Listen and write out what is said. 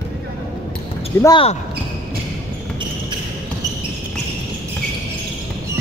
Lima.